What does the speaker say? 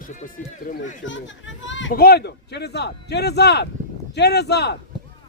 Що пасів підтримуючи ми. Спокійно! Через зад! Через зад! Через зад!